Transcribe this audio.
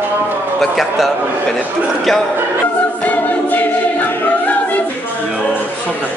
Pas de cartable, on connaît tout par cœur. Il y a toutes sortes.